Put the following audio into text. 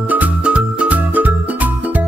(no speech)